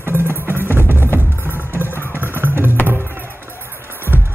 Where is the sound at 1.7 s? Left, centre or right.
Right.